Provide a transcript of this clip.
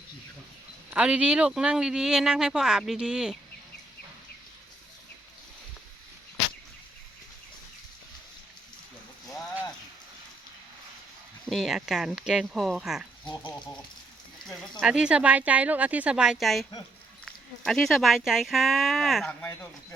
เอาดีๆลูกนั่งดีๆ นั่งให้พ่ออาบดีๆ นี่อาการแกล้งพ่อค่ะ อาที่สบายใจลูกอาที่สบายใจอาที่สบายใจค่ะ ล้างไม่ต้อง